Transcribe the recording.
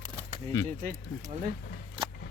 Ti, ti, ti. Wale.